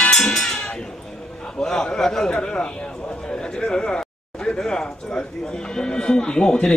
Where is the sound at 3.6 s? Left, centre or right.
Centre.